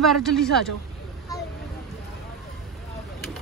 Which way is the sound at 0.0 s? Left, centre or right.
Centre.